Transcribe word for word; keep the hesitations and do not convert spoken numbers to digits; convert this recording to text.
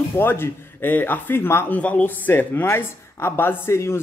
Pode é, afirmar um valor certo, mas a base seria uns